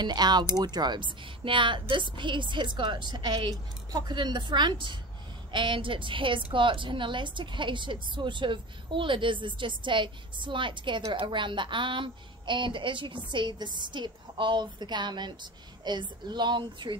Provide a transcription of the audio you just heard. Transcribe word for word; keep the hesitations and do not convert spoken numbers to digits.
In our wardrobes. Now this piece has got a pocket in the front, and it has got an elasticated sort of, all it is is just a slight gather around the arm, and as you can see, the step of the garment is long through.